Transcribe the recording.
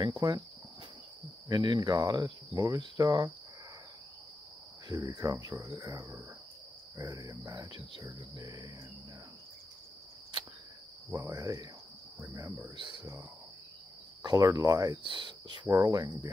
Delinquent, Indian goddess, movie star. She becomes whatever Eddie imagines her to be. And, well, Eddie remembers colored lights swirling.